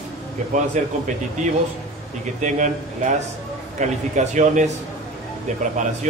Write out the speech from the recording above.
Que puedan ser competitivos y que tengan las calificaciones de preparación.